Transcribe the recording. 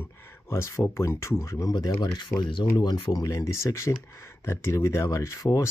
Was 4.2. Remember, the average force, there's only one formula in this section that deal with the average force.